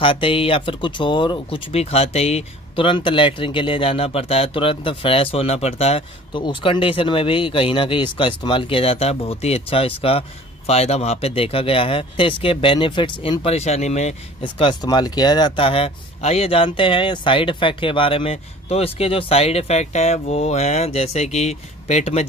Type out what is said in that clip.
खाते ही या फिर कुछ और कुछ भी खाते ही तुरंत लेटरिन के लिए जाना पड़ता है, तुरंत फ्रेश होना पड़ता है, तो उस कंडीशन में भी कहीं ना कहीं इसका इस्तेमाल किया जाता है। बहुत ही अच्छा इसका फ़ायदा वहाँ पे देखा गया है। इसके बेनिफिट्स इन परेशानी में इसका इस्तेमाल किया जाता है। आइए जानते हैं साइड इफ़ेक्ट के बारे में। तो इसके जो साइड इफ़ेक्ट है वो हैं जैसे कि पेट में।